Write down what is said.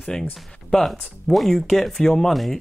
things. But what you get for your money